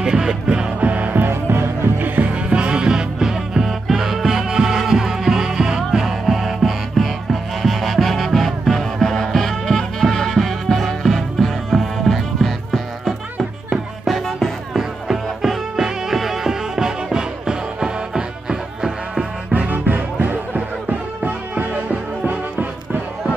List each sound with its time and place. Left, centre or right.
0.0 s music: centre
0.7 s music: right
1.3 s music: right; by 13.1 s centre
13.4 s music: centre
14.1 s music: centre
14.8 s music: centre
19.5 s music: right